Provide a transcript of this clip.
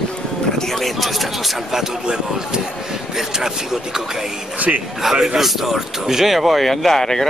Praticamente è stato salvato due volte per traffico di cocaina. Sì, aveva storto. Bisogna poi andare.